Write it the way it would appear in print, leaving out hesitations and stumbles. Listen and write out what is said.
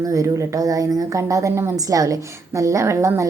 വരില്ല കേട്ടോ. അതായത് നിങ്ങൾ കണ്ടാൽ തന്നെ മനസ്സിലാവില്ലേ, നല്ല വെള്ളം നല്ല.